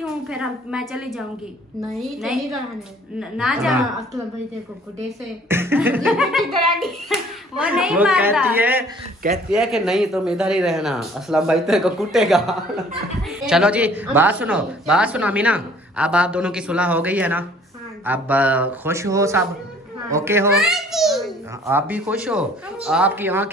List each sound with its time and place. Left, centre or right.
0.0 s speech: centre
5.5 s speech: centre